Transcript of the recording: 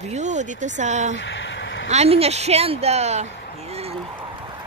View dito sa aming hacienda. Yan.